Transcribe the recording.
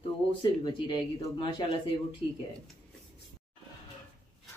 तो वो उससे भी बची रहेगी। तो माशाल्लाह से वो ठीक है।